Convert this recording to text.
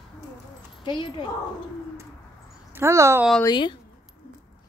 Get your drink. Hello, Ollie.